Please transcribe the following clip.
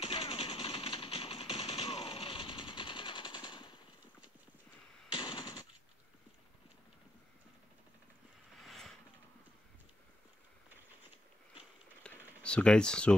So guys, so.